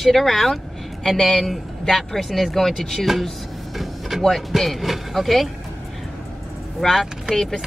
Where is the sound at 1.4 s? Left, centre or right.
Centre.